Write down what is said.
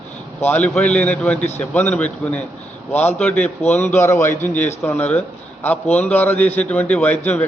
Qualified లేనటువంటి సిబ్బందిని పెట్టుకుని వాళ్ళతోటి ఫోన్ల ద్వారా వైద్యం చేస్తూ ఉన్నారు. ఆ ఫోన్ ద్వారా చేసేటువంటి వైద్యం.